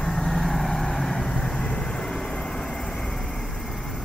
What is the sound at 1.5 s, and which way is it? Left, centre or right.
Vehicle, left.